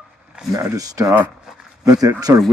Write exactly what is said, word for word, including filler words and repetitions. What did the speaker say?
Now just uh, let that sort of